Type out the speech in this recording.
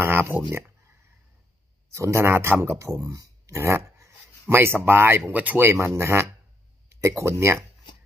หาผมเนี่ย สนทนาธรรมกับผมนะฮะ ไม่สบายผมก็ช่วยมันนะฮะ ไอ้คนเนี่ย